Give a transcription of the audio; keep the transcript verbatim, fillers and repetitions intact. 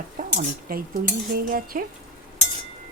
অনেকটাই তৈরি হয়ে গেছে।